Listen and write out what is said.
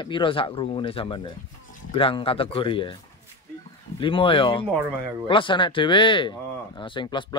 Piro sak krungune sampean ya? Pirang kategori ya? 5 ya. 5 rumah aku. Plus enek dhewe. Oh. Nah, sing plus plus.